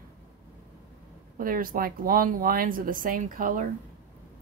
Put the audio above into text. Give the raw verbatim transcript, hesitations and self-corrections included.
Where there's like long lines of the same color.